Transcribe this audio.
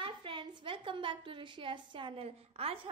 Hi friends, welcome back to Rishiya's channel. आज।